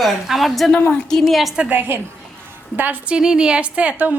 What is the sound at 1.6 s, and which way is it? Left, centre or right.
Speech, right.